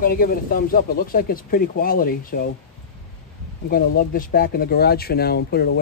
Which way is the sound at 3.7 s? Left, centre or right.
Left.